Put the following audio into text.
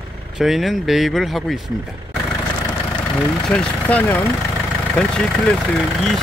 저희는 매입을 하고 있습니다. 2014년 벤츠 E클래스.